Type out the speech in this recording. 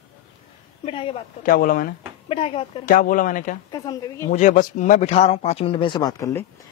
बिठा के बात करो। क्या बोला मैंने? बिठा के बात करो। क्या बोला मैंने? क्या कसम दे मुझे बस मैं बिठा रहा हूँ, 5 मिनट में से बात कर ले।